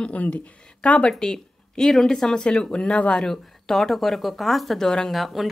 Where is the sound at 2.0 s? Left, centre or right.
Centre.